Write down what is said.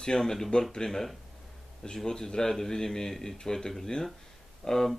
Имаме добър пример. Живот и здраве да видим и твоята градина.